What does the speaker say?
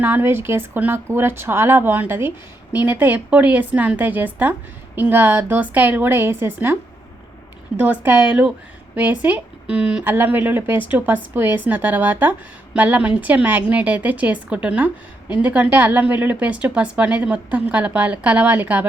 Non వెజ్కి వేసుకున్న కూర చాలా బాగుంటుంది. నేనైతే ఎప్పుడు చేసినా అంతే చేస్తా. ఇంకా దోసకాయలు కూడా వేసేసిన. దోసకాయలు వేసి అల్లం వెల్లుల్లి పేస్టు, పసుపు వేసిన తర్వాత మళ్ళీ మంచిగా మ్యాగ్నేట్ అయితే చేసుకుంటున్నా. ఎందుకంటే అల్లం వెల్లుల్లి పేస్ట్, పసుపు అనేది మొత్తం కలవాలి కాబట్టి.